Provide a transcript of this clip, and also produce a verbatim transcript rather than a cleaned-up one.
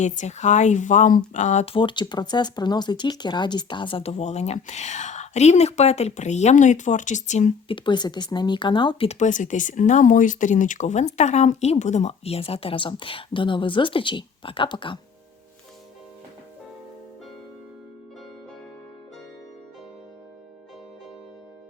Хай вам а, творчий процес приносить тільки радість та задоволення. Рівних петель, приємної творчості. Підписуйтесь на мій канал, підписуйтесь на мою сторіночку в Інстаграм і будемо в'язати разом. До нових зустрічей. Пока-пока!